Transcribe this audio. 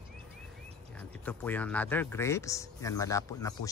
Yan, ito po yung another grapes. Yan, malapot na po.